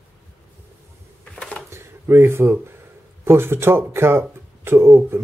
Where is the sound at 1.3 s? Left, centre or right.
Centre.